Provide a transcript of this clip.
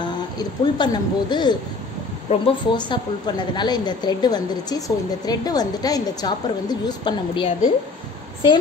இது புல் பண்ணும்போது ரொம்ப ஃபோர்ஸாக புல் பண்ணதுனால இந்த த்ரெட்டு வந்துருச்சு. ஸோ இந்த த்ரெட்டு வந்துட்டால் இந்த சாப்பர் வந்து யூஸ் பண்ண முடியாது. சேம்.